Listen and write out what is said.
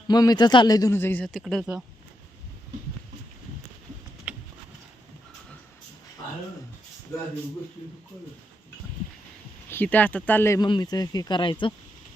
मम्मीचं चाललंय धुणं जायचं तिकडं. इथं आता चाललंय मम्मीचं हे करायचं.